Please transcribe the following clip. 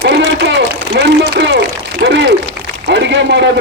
ಬರಬೇಕು. ಹೆಣ್ಮಕ್ಳು ಬರೀ ಅಡಿಗೆ ಮಾಡೋದು.